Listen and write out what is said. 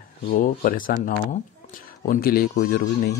वो परेशान ना हो, उनके लिए कोई ज़रूरी नहीं।